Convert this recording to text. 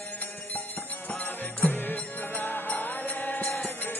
Hare Krishna, Hare.